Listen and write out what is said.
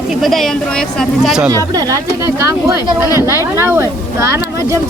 બધા યંત્રો એક સાથે ચાલે. ચાલે. આપણે રાતે કાંઈ કામ હોય અને લાઇટ ના હોય તો આના માધ્યમથી.